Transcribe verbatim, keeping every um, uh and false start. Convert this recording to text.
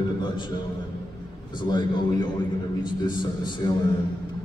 In a nutshell, and it's like, oh, you're only gonna reach this certain ceiling.